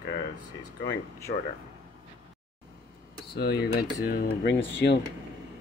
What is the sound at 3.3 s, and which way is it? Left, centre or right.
Speech, left.